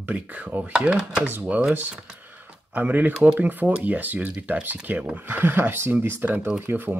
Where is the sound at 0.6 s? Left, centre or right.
Centre; by 7.0 s right.